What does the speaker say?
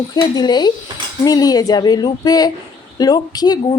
মুখে দিলেই মিলিয়ে যাবে। লুপে লক্ষ্মী।